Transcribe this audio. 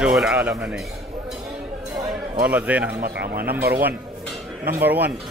شوف العالم هني، والله زين هالمطعم، number 1 number 1.